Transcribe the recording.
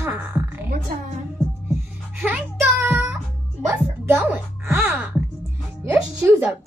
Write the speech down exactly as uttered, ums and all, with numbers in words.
One more time. Hey girl, what's going on? Your shoes are